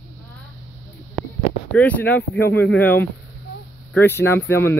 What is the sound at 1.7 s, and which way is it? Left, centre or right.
Speech, centre.